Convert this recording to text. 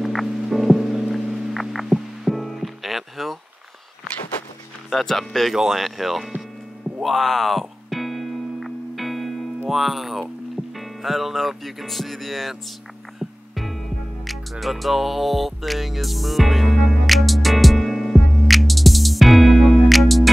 Ant hill? That's a big ol' ant hill. Wow. Wow. I don't know if you can see the ants, but the whole thing is moving.